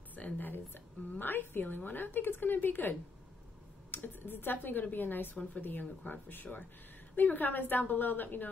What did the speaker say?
And that is my feeling on it. I think it's going to be good. It's definitely going to be a nice one for the younger crowd for sure. Leave your comments down below. Let me know.